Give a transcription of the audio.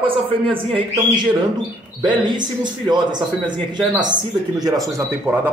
Com essa fêmeazinha aí que estamos gerando belíssimos filhotes. Essa fêmeazinha aqui já é nascida aqui no Gerações na temporada.